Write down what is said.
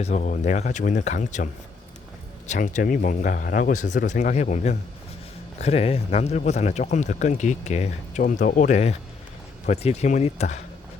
그래서 내가 가지고 있는 강점, 장점이 뭔가라고 스스로 생각해 보면, 그래, 남들보다는 조금 더 끈기 있게 좀 더 오래 버틸 힘은 있다.